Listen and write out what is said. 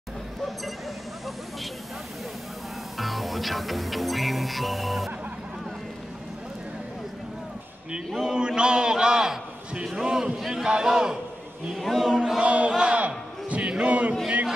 Ahotsa.info. Ningún hogar sin luz ni calor. Ningún hogar sin luz ni